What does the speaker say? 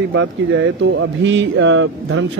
बात की जाए तो अभी धर्मशाला।